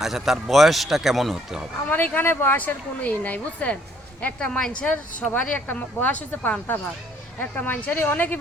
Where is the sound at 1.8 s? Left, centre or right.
Left.